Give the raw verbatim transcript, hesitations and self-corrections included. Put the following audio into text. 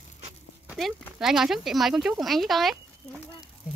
Tín, lại ngồi xuống chị mời cô chú cùng ăn với con đi.